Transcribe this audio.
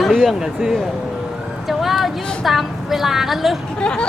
เรื่องกับเสื้อ จะว่ายืดตามเวลากันเลย